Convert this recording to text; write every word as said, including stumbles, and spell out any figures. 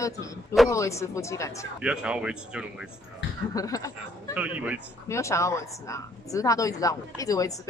二题，如何维持夫妻感情？不要想要维持就能维持啊，刻意维持。没有想要维持啊，只是他都一直让我一直维持。